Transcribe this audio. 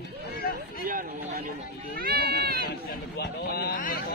Iya, berdua doang.